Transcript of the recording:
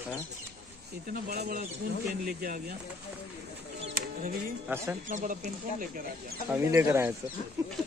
इतना बड़ा बड़ा कौन पेन लेके आ गया रवि जी? हाँ सर। इतना बड़ा पेन कौन लेकर आ गया? हम ही लेकर आए सर।